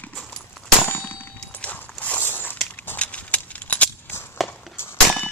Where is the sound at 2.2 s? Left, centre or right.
Left.